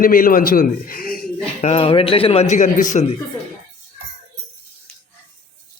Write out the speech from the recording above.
మీ ఇల్లు మంచిగా ఉంది, వెంటిలేషన్ మంచిగా కనిపిస్తుంది.